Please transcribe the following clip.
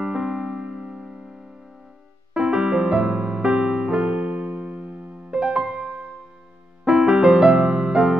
(no speech)